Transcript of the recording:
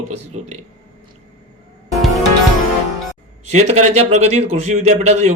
उपस्थित होते. शेतकऱ्यांच्या प्रगतीत कृषी विद्यापीठाचं.